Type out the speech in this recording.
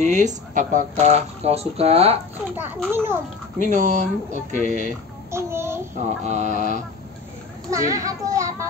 Apakah kau suka? Sudah minum. Minum, oke. Ini. Ma, aku apa?